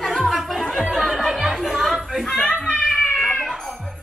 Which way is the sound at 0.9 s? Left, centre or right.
Centre.